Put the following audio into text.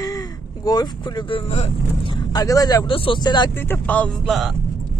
Golf kulübü mü? Arkadaşlar, burada sosyal aktivite fazla.